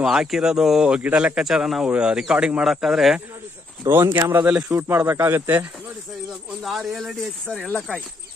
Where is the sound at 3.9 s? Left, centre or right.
Right.